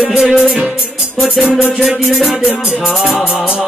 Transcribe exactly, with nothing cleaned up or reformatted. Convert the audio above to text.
Head, but them no dread in them heart.